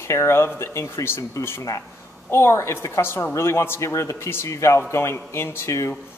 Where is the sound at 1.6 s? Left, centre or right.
Left.